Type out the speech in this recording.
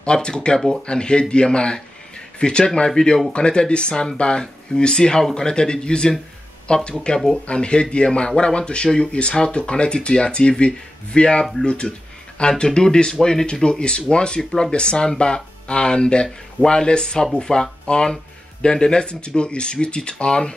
Optical cable and HDMI. If you check my video, we connected this soundbar. You will see how we connected it using optical cable and HDMI. What I want to show you is how to connect it to your TV via Bluetooth. And to do this, what you need to do is once you plug the soundbar and the wireless subwoofer on, then the next thing to do is switch it on.